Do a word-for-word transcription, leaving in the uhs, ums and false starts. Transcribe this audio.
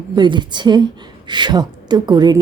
বেঁধেছে শক্ত করে।